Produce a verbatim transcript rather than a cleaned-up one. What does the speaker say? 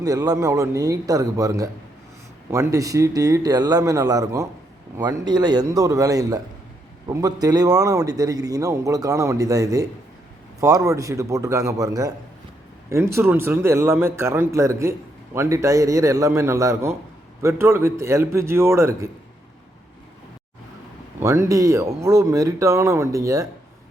எல்லாமே அவ்வளோ நீட்டாக இருக்குது பாருங்கள். வண்டி ஷீட்டு ஈட்டு எல்லாமே நல்லாயிருக்கும். வண்டியில் எந்த ஒரு வேலையும் இல்லை. ரொம்ப தெளிவான வண்டி தேடிக்கிறீங்கன்னா உங்களுக்கான வண்டி தான் இது. ஃபார்வர்டு ஷீட்டு போட்டிருக்காங்க பாருங்கள். இன்சூரன்ஸ்லேருந்து எல்லாமே கரண்ட்டில் இருக்குது. வண்டி டயர் கீர் எல்லாமே நல்லாயிருக்கும். பெட்ரோல் வித் எல்பிஜியோடு இருக்குது. வண்டி அவ்வளோ மெரிட்டான வண்டிங்க.